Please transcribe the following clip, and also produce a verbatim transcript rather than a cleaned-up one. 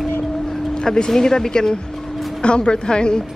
Habis ini kita bikin Albert Heijn.